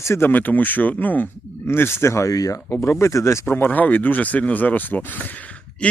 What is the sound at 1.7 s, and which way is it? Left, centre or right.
Speech, left.